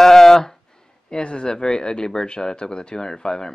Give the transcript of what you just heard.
This is a very ugly birdshot I took with a 200 500